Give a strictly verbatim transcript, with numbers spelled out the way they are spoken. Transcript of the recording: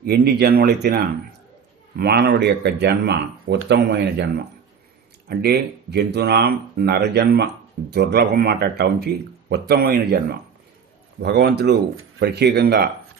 ఎన్ని జన్మలెత్తినా మానవుడి యొక్క జన్మ ఉత్తమమైన జన్మ. అంటే జంతునాం నరజన్మ దుర్లభం మాట ఉంచి ఉత్తమమైన జన్మ. భగవంతుడు ప్రత్యేకంగా.